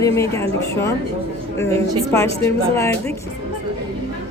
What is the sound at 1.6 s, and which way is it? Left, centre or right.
Speech, centre.